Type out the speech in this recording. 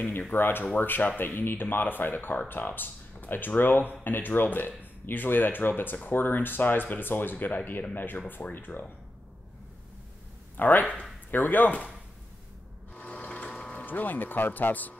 In your garage or workshop that you need to modify the carb tops. A drill and a drill bit. Usually that drill bit's a 1/4 inch size, but it's always a good idea to measure before you drill. All right, here we go. Drilling the carb tops,